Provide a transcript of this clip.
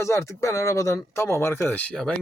Artık ben arabadan tamam arkadaş ya ben.